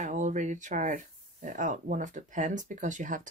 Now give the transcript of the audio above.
I already tried out one of the pens because you have to.